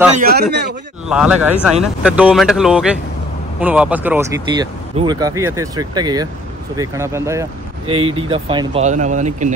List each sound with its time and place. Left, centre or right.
0.2 s a man's voice: right
1.0 s speech: centre; by 9.5 s right